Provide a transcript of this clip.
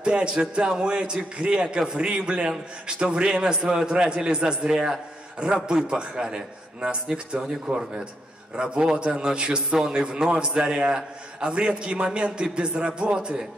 Опять же там у этих греков, римлян, что время свое тратили зазря, рабы пахали, нас никто не кормит. Работа, ночью сон и вновь заря, а в редкие моменты без работы.